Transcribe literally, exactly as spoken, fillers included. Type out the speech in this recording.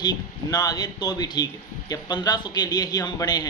ठीक, ना आ गए तो भी ठीक, कि पंद्रह सौ के लिए ही हम बने हैं।